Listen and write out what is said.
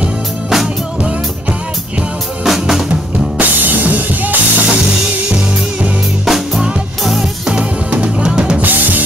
By your work at Calvary, you gave me life worth living. Now the